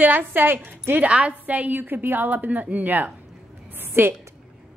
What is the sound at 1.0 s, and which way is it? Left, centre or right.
A woman's voice, right.